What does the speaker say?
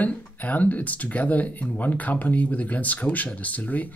And it's together in one company with the Glen Scotia Distillery.